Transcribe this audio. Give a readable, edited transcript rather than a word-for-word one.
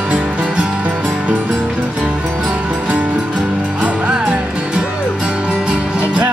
All right. Woo!